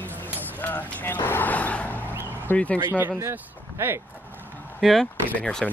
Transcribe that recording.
What do you think, Schmevins? Hey. Yeah? He's been here 7